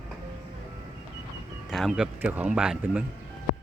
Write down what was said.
ถามกับเจ้าของบ้านเพิ่นเบิ่ง